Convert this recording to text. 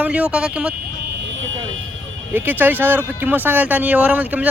म्हणली हो काका किंमत? 41,000 रुपये किंमत सांगायला आणि व्यवहारामध्ये कमी.